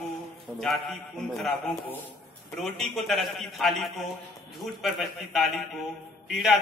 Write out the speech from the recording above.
को, जाति खून खराबों को, रोटी को तरसती थाली को, झूठ पर बजती ताली को, पीड़ा।